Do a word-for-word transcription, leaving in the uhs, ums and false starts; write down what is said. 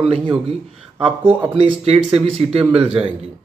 नहीं होगी, आपको अपनी स्टेट से भी सीटें मिल जाएंगी।